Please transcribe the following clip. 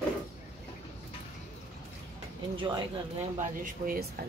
Enjoy कर रहे हैं बारिश को ये सारे।